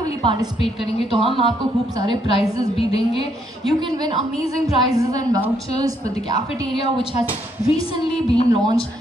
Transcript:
Participate करेंगे तो हम आपको खूब सारे prizes भी देंगे। You can win amazing prizes and vouchers for the cafeteria which has recently been launched.